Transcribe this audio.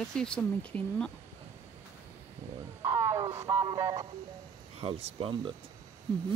Det ser ut som en kvinna. Halsbandet. Halsbandet.